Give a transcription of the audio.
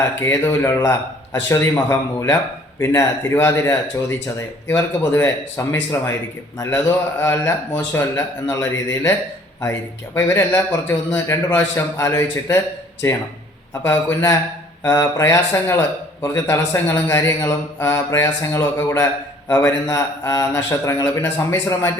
കേതുവിലുള്ള അശ്വതി മഹം മൂലം, പിന്നെ തിരുവാതിര ചോദിച്ചത്, ഇവർക്ക് പൊതുവെ സമ്മിശ്രമായിരിക്കും. നല്ലതോ അല്ല മോശമല്ല എന്നുള്ള രീതിയിൽ ആയിരിക്കും. അപ്പോൾ ഇവരെല്ലാം കുറച്ച് ഒന്ന് രണ്ട് പ്രാവശ്യം ആലോചിച്ചിട്ട് ചെയ്യണം. അപ്പോൾ പിന്നെ പ്രയാസങ്ങൾ, കുറച്ച് തടസ്സങ്ങളും കാര്യങ്ങളും പ്രയാസങ്ങളും ഒക്കെ കൂടെ വരുന്ന നക്ഷത്രങ്ങൾ. പിന്നെ സമ്മിശ്രമായിട്ട്.